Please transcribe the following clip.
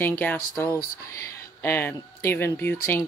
Gas stoves and even butane.